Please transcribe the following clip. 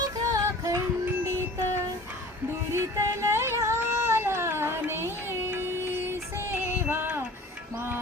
अखंडित दुरितलयाला ने सेवा.